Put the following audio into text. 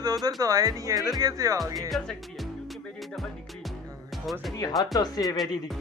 उधर तो आए नहीं है, इधर कैसे आ गए? निकल सकती है क्योंकि मेरी एक दफा निकली। हो सकती है हाथों से मेरी निकली।